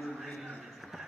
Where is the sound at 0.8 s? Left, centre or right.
Centre.